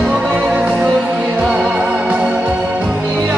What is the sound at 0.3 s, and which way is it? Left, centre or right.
Music, centre.